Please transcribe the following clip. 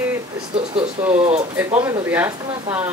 Στο επόμενο διάστημα θα